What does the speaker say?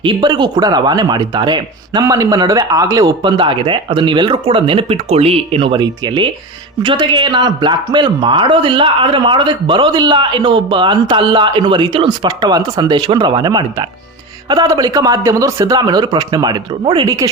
ಇಬ್ಬರಿಗೂ ಕೂಡ ರವಾನೆ ಮಾಡಿದ್ದಾರೆ. ನಮ್ಮ ನಿಮ್ಮ ನಡುವೆ ಆಗಲೇ ಒಪ್ಪಂದ ಆಗಿದೆ, ಅದನ್ನು ನೀವೆಲ್ಲರೂ ಕೂಡ ನೆನಪಿಟ್ಕೊಳ್ಳಿ ಎನ್ನುವ ರೀತಿಯಲ್ಲಿ. ಜೊತೆಗೆ ನಾನು ಬ್ಲಾಕ್ ಮೇಲ್ ಮಾಡೋದಿಲ್ಲ, ಆದರೆ ಮಾಡೋದಕ್ಕೆ ಬರೋದಿಲ್ಲ ಎನ್ನುವ ಅಂತ ಅಲ್ಲ ಎನ್ನುವ ರೀತಿಯಲ್ಲಿ ಒಂದು ಸ್ಪಷ್ಟವಾದಂಥ ಸಂದೇಶವನ್ನು ರವಾನೆ ಮಾಡಿದ್ದಾರೆ. ಅದಾದ ಬಳಿಕ ಮಾಧ್ಯಮದವರು ಸಿದ್ದರಾಮಯ್ಯವರು ಪ್ರಶ್ನೆ ಮಾಡಿದ್ರು, ನೋಡಿ ಡಿ.ಕೆ.